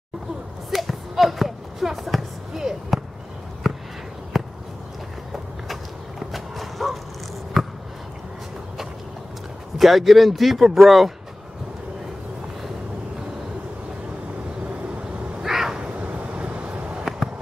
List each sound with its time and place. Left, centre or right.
0.7 s basketball bounce: centre
3.6 s a sound: centre
9.8 s speech: centre
15.4 s cat: centre
16.0 s vehicle: right